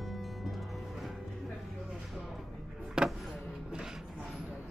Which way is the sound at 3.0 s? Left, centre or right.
Centre.